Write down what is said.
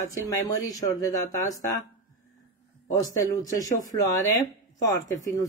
Țin mai mărișor de data asta. O steluță și o floare, foarte finuță.